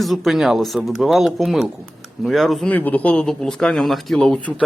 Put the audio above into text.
Зупинялося, вибивало помилку. Ну, я розумію, бо доходило до полоскання, вона хотіла оцю.